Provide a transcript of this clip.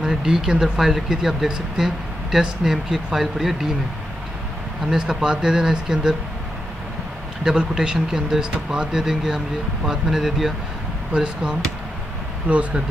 मैंने डी के अंदर फाइल रखी थी, आप देख सकते हैं टेस्ट नेम की एक फ़ाइल पड़ी है डी में। हमने इसका पाथ दे देना, इसके अंदर डबल कोटेशन के अंदर इसका पाथ दे देंगे हम। ये पाथ मैंने दे दिया और इसको हम क्लोज़ कर देंगे।